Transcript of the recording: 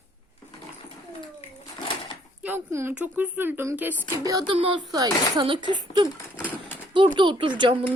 Yok mu? Çok üzüldüm. Keşke bir adım olsaydı. Sana küstüm. Burada oturacağım.